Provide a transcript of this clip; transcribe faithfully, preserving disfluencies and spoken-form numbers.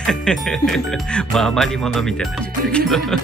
まあ余り物みたいになっちゃってるけど。